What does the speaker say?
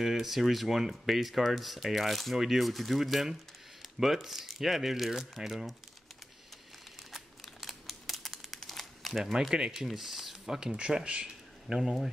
Series 1 base cards. I have no idea what to do with them, but yeah, they're there. I don't know. Yeah, my connection is fucking trash. I don't know why.